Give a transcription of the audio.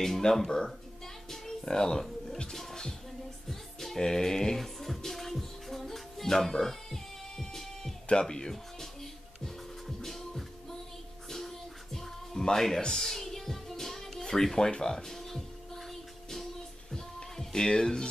A number, let me just do this. A number W minus 3.5 is.